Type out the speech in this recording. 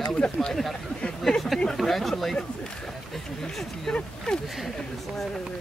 Now it is my happy privilege to congratulate and introduce to you Mr. and Mrs.